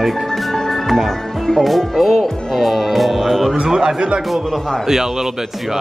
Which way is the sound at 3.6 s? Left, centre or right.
Right.